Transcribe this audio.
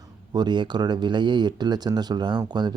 ஒரு ஏக்கரோட விலையே 8 லட்சம் தான் சொல்கிறாங்க. உட்காந்து.